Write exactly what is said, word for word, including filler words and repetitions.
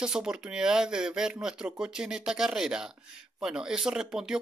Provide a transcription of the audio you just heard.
Oportunidades de ver nuestro coche en esta carrera. Bueno, eso respondió.